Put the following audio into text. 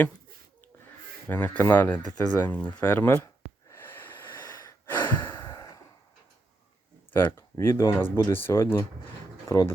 Ви на каналі ДТЗ Мініфермер. Так, відео у нас буде сьогодні про